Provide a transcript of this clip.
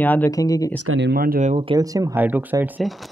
याद रखेंगे कि इसका निर्माण जो है वो कैल्शियम हाइड्रोक्साइड से।